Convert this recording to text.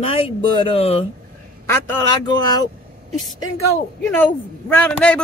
Night, but I thought I'd go out and go, you know, round the neighborhood.